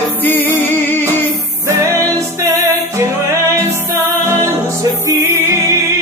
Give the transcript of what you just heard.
Ti, desde que no estás aquí.